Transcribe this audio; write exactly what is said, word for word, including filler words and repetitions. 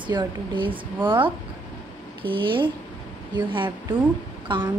Your today's work. Okay, you have to count.